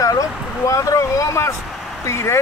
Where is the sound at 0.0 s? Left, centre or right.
Left.